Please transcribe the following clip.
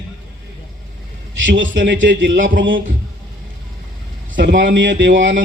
शिवसेनेचे जिल्हा प्रमुख सन्माननीय देवानंद.